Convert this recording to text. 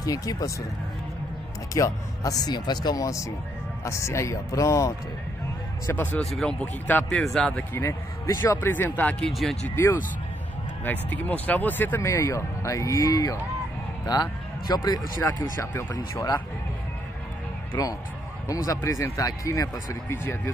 Aqui, pastor. Aqui, ó. Assim, ó. Faz com a mão assim, ó. Assim, aí, ó. Pronto. Deixa a pastora segurar um pouquinho, que tá pesado aqui, né? Deixa eu apresentar aqui diante de Deus. Aí você tem que mostrar você também aí, ó. Aí, ó. Tá? Deixa eu tirar aqui o chapéu pra gente orar. Pronto. Vamos apresentar aqui, né, pastor? E pedir a Deus.